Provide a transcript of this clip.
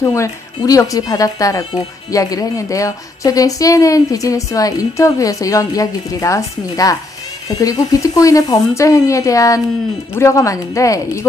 을 우리 역시 받았다라고 이야기를 했는데요. 최근 CNN 비즈니스와의 인터뷰에서 이런 이야기들이 나왔습니다. 자, 그리고 비트코인의 범죄 행위에 대한 우려가 많은데